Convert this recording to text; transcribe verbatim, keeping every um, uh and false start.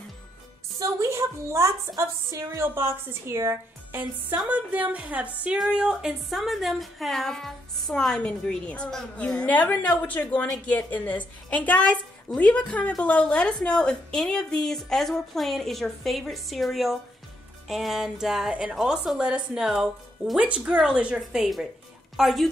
So we have lots of cereal boxes here, and some of them have cereal and some of them have slime ingredients. You never know what you're going to get in this. And guys, leave a comment below. Let us know if any of these, as we're playing, is your favorite cereal. And, uh, and also let us know which girl is your favorite. Are you